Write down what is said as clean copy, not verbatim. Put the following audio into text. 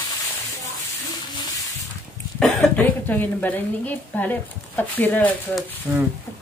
Jadi kerja ngene bareng ini balik tebir, Gus.